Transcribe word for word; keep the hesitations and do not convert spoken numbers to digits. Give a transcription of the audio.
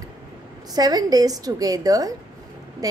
Seven days together.